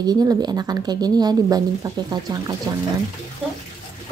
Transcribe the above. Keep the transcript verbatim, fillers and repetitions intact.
Gini lebih enakan kayak gini ya dibanding pakai kacang-kacangan.